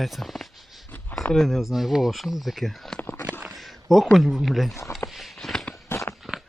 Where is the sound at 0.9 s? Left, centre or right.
Left.